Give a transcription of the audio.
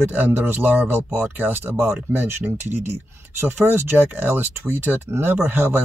And there is Laravel podcast about it, mentioning TDD. So first, Jack Ellis tweeted, "Never have I